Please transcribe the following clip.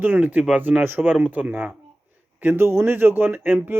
দুর্নীতিবাজ না, সবার মতো না। কিন্তু উনি যখন এমপি।